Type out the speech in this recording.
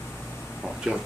哦，就。